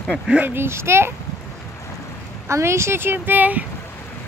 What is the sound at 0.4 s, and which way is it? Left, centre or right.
Speech, right.